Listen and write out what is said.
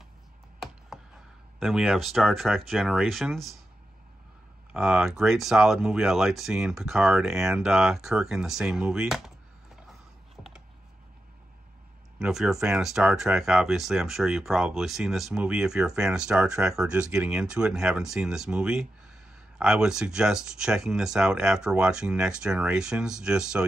Then we have Star Trek Generations. Great solid movie. I liked seeing Picard and Kirk in the same movie. You know, if you're a fan of Star Trek, obviously, I'm sure you've probably seen this movie. If you're a fan of Star Trek or just getting into it and haven't seen this movie, I would suggest checking this out after watching Next Generations, just so